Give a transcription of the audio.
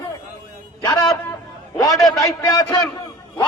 যারা ওয়ার্ডের দায়িত্বে আছেন।